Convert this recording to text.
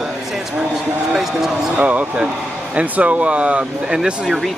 Sand Springs, it's based in Tulsa. Oh, okay. And so, and this is your